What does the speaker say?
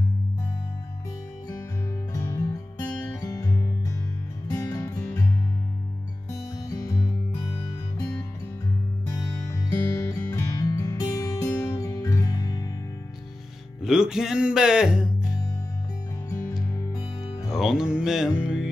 Looking back on the memory.